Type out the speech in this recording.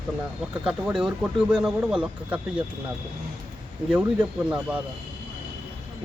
ఒక్క కట్ట కూడా ఎవరు కొట్టుకుపోయినా కూడా వాళ్ళు ఒక్క కట్ట ఇయ్యట్లేదు నాకు. ఇంకెవరికి చెప్పుకున్నా బాధ.